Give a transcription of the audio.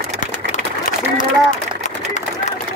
Σήμερα.